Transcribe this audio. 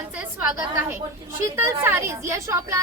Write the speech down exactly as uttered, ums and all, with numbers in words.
स्वागत आहे. शीतल सारीज या शॉपला.